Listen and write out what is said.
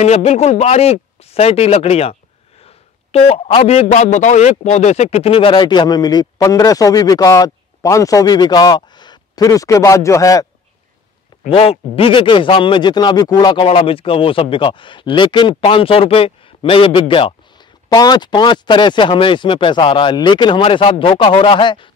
बिल्कुल बारीक सैटी लकड़ियां। तो अब एक बात बताओ, एक पौधे से कितनी वैरायटी हमें मिली? 1500 भी बिका, 500 भी बिका, फिर उसके बाद जो है वो बीघे के हिसाब में जितना भी कूड़ा कबाड़ा बिका वो सब बिका, लेकिन 500 रुपये में ये बिक गया। पांच पांच तरह से हमें इसमें पैसा आ रहा है, लेकिन हमारे साथ धोखा हो रहा है।